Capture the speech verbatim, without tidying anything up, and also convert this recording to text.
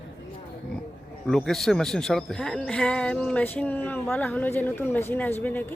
লোক এসছে মেশিন সারাতে? হ্যাঁ হ্যাঁ মেশিন বলা হলো যে নতুন মেশিন আসবে নাকি।